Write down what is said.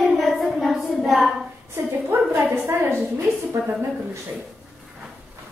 Вернется к нам сюда. С этих пор братья стали жить вместе под одной крышей.